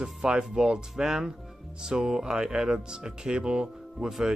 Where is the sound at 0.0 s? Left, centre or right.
Centre.